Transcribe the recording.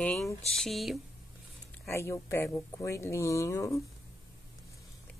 Gente, aí eu pego o coelhinho.